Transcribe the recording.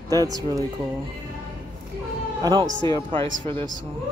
That's really cool. I don't see a price for this one.